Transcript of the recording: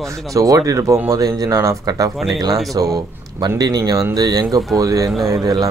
So ஓட்டிகிட்டு போகும்போது engine on off cut off பண்ணிக்கலாம். ஸோ வண்டி நீங்கள் வந்து எங்கே போகுது என்ன இது எல்லாமே.